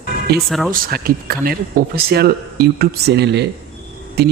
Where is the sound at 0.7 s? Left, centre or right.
Right.